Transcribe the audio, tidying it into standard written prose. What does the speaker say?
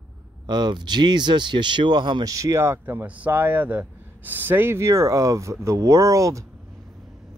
of Jesus, Yeshua HaMashiach, the Messiah, the Savior of the world.